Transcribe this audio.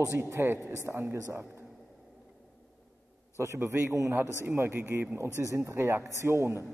Ist angesagt. Solche Bewegungen hat es immer gegeben und sie sind Reaktionen.